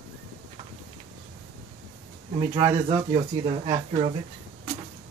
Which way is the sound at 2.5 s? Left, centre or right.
Centre.